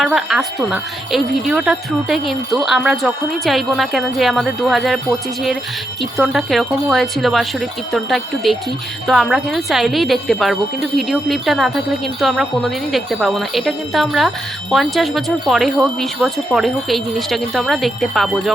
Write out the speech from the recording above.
বারবার আসতো না। এই ভিডিওটা থ্রুতে কিন্তু আমরা যখনই চাইবো না কেন যে আমাদের 2025-এর কীর্তনটা কীরকম হয়েছিল, বাৎসরিক কীর্তনটা একটু দেখি, তো আমরা কিন্তু চাইলেই দেখতে পারবো। কিন্তু ভিডিও ক্লিপটা না থাকলে কিন্তু আমরা কোনোদিনই দেখতে পাবো না। এটা কিন্তু আমরা 50 বছর পরে হোক, 20 বছর পরে হোক, এই জিনিসটা কিন্তু আমরা দেখতে পাবো।